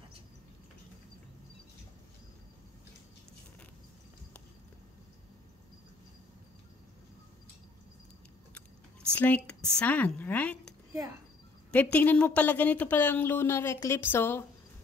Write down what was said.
It's like sun, right? Yeah. Babe, tingnan mo pala, ganito pala ang lunar eclipse, oh.